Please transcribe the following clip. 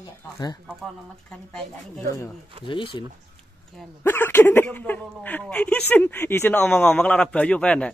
Hah? Kok kono digani peyek iki. Ya isin. Kene. Isin, isin omong-omong lara Bayu penek.